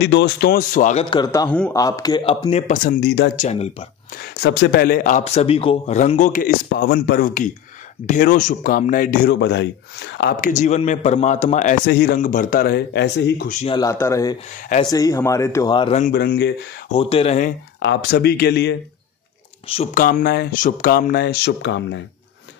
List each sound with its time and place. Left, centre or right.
0.0 s a man's voice: left
1.1 s a man's voice: centre; by 3.3 s left
3.3 s speech: left
4.2 s a man's voice: left
13.5 s speech: left
13.7 s a man's voice: centre
16.0 s a man's voice: left
16.9 s speech: left
17.7 s a man's voice: left
19.7 s a man's voice: left